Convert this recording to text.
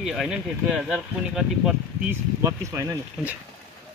होइन नि, फेरि 2000 कुनै कति 32 32 भएन नि। हुन्छ।